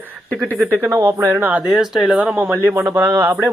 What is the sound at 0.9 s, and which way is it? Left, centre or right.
Speech, right.